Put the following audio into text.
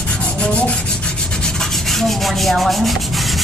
A little more yellow.